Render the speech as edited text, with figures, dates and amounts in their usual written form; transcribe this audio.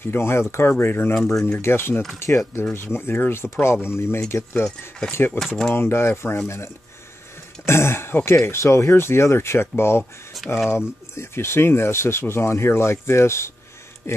If you don't have the carburetor number and you're guessing at the kit, here's the problem. You may get a kit with the wrong diaphragm in it. Okay, so here's the other check ball. If you've seen this, this was on here like this.